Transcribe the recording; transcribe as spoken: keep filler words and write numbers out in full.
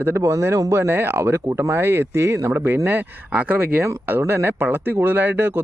എടുത്തിട്ട് പോകുന്നതിന് മുമ്പ് തന്നെ അവർ കൂട്ടമായി എത്തി നമ്മുടെ ബെയിനെ ആക്രമിക്കുകയും അതുകൊണ്ട് തന്നെ പള്ളത്തി കൂടുതലായിട്ട്.